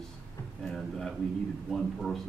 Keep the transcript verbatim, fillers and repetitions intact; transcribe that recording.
And that we needed one person.